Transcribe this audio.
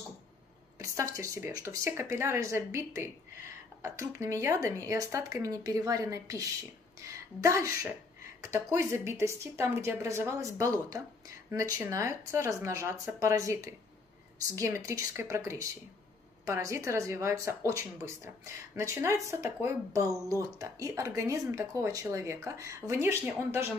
Представьте себе, что все капилляры забиты трупными ядами и остатками непереваренной пищи. Дальше к такой забитости, там, где образовалось болото, начинаются размножаться паразиты с геометрической прогрессией. Паразиты развиваются очень быстро. Начинается такое болото, и организм такого человека, внешне он даже